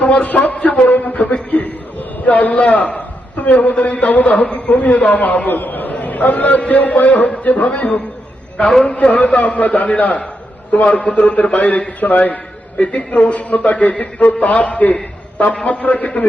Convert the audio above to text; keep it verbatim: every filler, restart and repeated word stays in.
তোমার সবচেয়ে বড় মুখাপেক্ষী। আল্লাহ, তুমি আমাদের এই দাবদাহকে কমিয়ে দাও মাহবুব আল্লাহ। যে উপায়ে হোক, যেভাবেই হোক, কারণ কি হয়তো আমরা জানি না, তোমার কুদরতের বাইরে কিছু নাই। এই তীব্র উষ্ণতাকে, তীব্র তাপকে, তাপমাত্রাকে তুমি।